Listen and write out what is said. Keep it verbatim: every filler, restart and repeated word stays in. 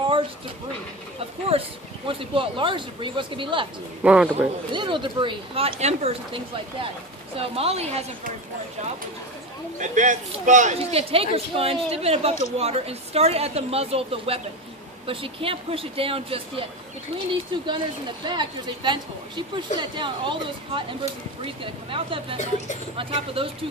Large debris. Of course, once we blow out large debris, what's gonna be left? More debris. Little debris, hot embers and things like that. So Molly has a very important job, which is Advanced sponge. She's gonna take her sponge, dip it in a bucket of water, and start it at the muzzle of the weapon. But she can't push it down just yet. Between these two gunners in the back, there's a vent hole. If she pushes that down, all those hot embers and debris is gonna come out that vent hole on top of those two.